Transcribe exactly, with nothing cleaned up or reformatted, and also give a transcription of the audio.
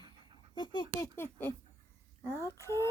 โอเค